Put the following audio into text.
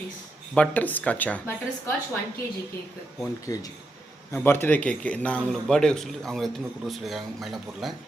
Butter ஸ்காட்சா? Butterscotch 1 kg cake. 1 kg birthday cake. நான் அவங்களுக்கு birthday சொல்லி அவங்க எத்தனை கொடுக்க சொல்லியிருக்காங்க மயிலாப்பூரில்.